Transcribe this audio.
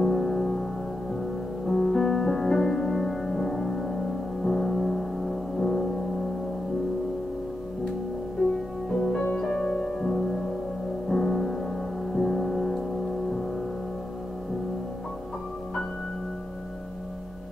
(no speech)